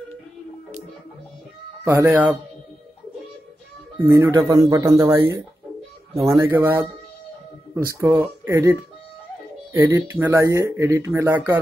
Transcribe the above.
पहले आप मेनू बटन दबाइए। दबाने के बाद उसको एडिट में लाइए। एडिट में लाकर।